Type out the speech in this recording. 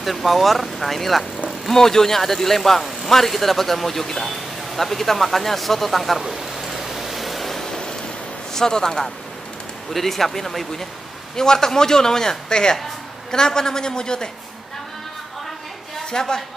Power. Nah, inilah Mojonya ada di Lembang. Mari kita dapatkan Mojo kita. Tapi kita makannya soto tangkar dulu. Soto tangkar. Udah disiapin sama ibunya. Ini warteg Mojo namanya, teh ya. Kenapa namanya Mojo teh? Nama orangnya aja. Siapa?